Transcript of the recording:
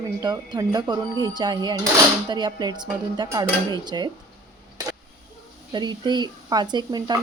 मिनटं थंड करून घ्यायच्या आहे आणि त्यानंतर या प्लेट्समधून त्या काढून घ्यायच्या आहेत. तर इथे 5-1 मिनटां.